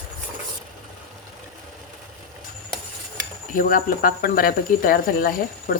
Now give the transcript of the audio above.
हे बघा, आपलं पाक पण बऱ्यापैकी तयार झालेला आहे. थोडं.